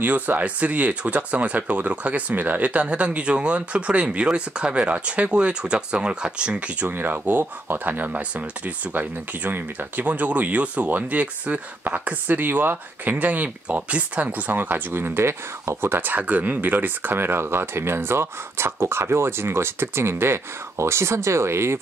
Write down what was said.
이오스 R3의 조작성을 살펴보도록 하겠습니다. 일단 해당 기종은 full frame 미러리스 카메라 최고의 조작성을 갖춘 기종이라고 단연 말씀을 드릴 수가 있는 기종입니다. 기본적으로 이오스 1DX 마크 3와 굉장히 비슷한 구성을 가지고 있는데 보다 작은 미러리스 카메라가 되면서 작고 가벼워진 것이 특징인데 시선 제어